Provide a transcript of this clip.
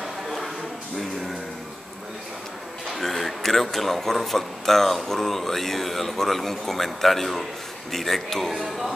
Creo que a lo mejor falta, a lo mejor ahí, a lo mejor algún comentario directo.